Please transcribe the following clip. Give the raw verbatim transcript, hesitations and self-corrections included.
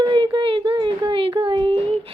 గుయ్ గుయ్ గుయ్ గుయ్ గుయ్.